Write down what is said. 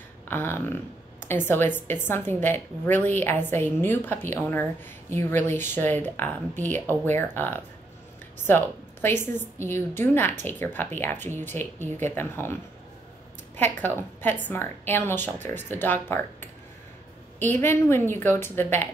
And so it's something that really, as a new puppy owner, you really should be aware of. So places you do not take your puppy after you get them home. Petco, PetSmart, animal shelters, the dog park. Even when you go to the vet,